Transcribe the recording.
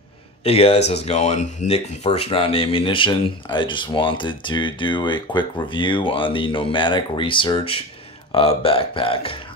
Hey guys, how's it going? Nick from First Round Ammunition. I just wanted to do a quick review on the Nomatic Research backpack.